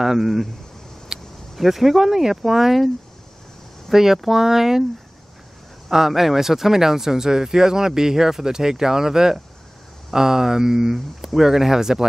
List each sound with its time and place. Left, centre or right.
0.0 s speech: centre
1.1 s vehicle: centre
1.5 s speech: centre
3.9 s speech: centre
5.9 s speech: centre